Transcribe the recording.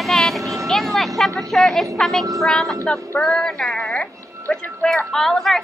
And then the inlet temperature is coming from the burner, which is where all of our